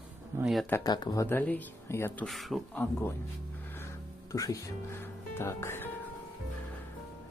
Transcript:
Ну, я так как водолей, я тушу огонь. Тушить. Так.